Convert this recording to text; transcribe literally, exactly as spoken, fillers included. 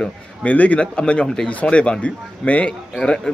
Mais léegi nag am na ñoo xam ne tey ils sont des vendus, mais.